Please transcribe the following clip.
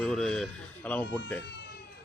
ஒரு சலாமை போட்டு.